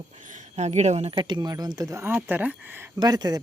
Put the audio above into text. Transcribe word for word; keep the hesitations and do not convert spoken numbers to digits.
ಗಿಡವನ್ನು ಕಟ್ಟಿಂಗ್ ಮಾಡುವಂಥದ್ದು, ಆ ಥರ ಬರ್ತದೆ.